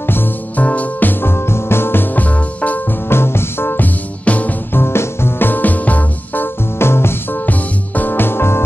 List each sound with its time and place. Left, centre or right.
0.6 s music: left
1.2 s organ: left
2.1 s music: left
3.1 s music: left
4.2 s music: left
4.7 s music: left
5.5 s music: left
6.8 s music: left
7.4 s music: left